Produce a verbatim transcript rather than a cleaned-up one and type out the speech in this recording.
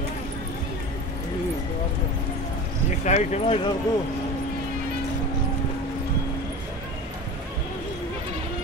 एक साइड चलो इधर को।